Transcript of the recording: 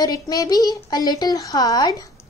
It may be a little hard.